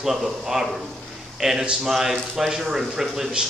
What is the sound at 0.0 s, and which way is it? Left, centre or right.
Speech, centre.